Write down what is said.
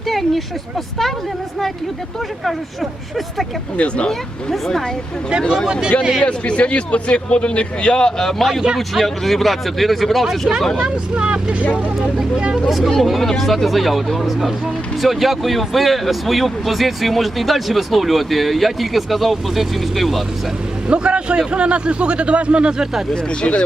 Котельні щось поставили, не знають, люди теж кажуть, що щось таке. Не знаю. Ні, не знаєте. Я не є спеціаліст по цих модульних, я маю доручення розібратися, то я розібрався, сказав вам. Як нам знати, що воно таке? Міському голові написати заяву, то вам розкажу. Все, дякую. Ви свою позицію можете і далі висловлювати. Я тільки сказав позицію міської влади. Все. Ну хорошо, якщо на нас не слухати, до вас можна звертатися.